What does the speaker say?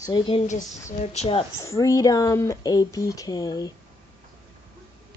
So you can just search up Freedom APK.